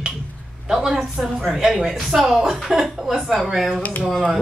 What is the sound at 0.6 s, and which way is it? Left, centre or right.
A woman's voice, centre.